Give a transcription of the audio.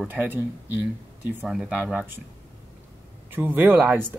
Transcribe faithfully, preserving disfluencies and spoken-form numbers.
Rotating in different directions. To visualize the